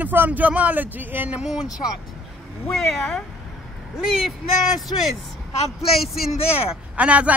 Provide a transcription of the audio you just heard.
From Drumology in the Moonshot, where leaf nurseries have place in there. And as I